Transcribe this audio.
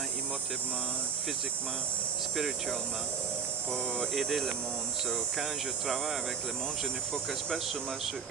Émotivement, physiquement, spirituellement, pour aider le monde. So, quand je travaille avec le monde, je ne focus pas seulement sur